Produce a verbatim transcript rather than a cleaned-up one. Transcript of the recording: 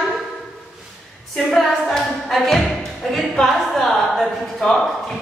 Sempre ha estat aquest, aquest pas de, de TikTok.